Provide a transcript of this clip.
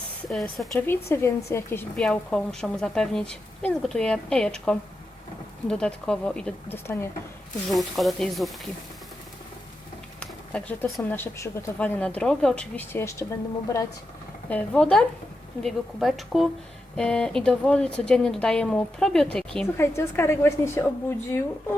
Z soczewicy, więc jakieś białko muszę mu zapewnić, więc gotuję jajeczko dodatkowo i dostanie żółtko do tej zupki. Także to są nasze przygotowania na drogę. Oczywiście jeszcze będę mu brać wodę w jego kubeczku i do wody codziennie dodaję mu probiotyki. Słuchajcie, Oskarek właśnie się obudził.